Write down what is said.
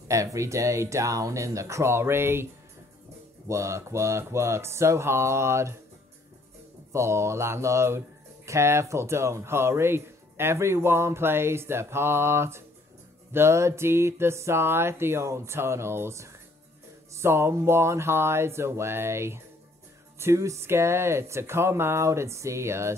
Every day down in the quarry. Work, work, work so hard. Fall and load, careful, don't hurry. Everyone plays their part. The deep, the side, the own tunnels. Someone hides away, too scared to come out and see us.